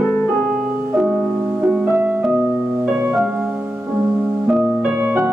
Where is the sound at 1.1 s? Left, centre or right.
Centre.